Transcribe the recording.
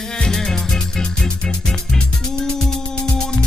Yeah. Ooh.